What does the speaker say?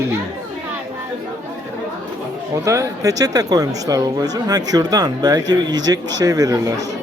O da peçete koymuşlar babacığım. Ha, kürdan. Belki yiyecek bir şey verirler.